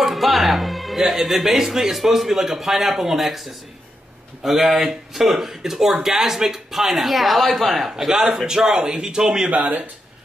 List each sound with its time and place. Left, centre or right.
0.0 s speech: centre
9.5 s speech: right